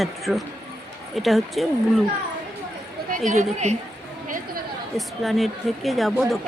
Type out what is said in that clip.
Metro, এটা হচ্ছে blue. এই যে দেখুন, এসপ্ল্যানেড থেকে যাব।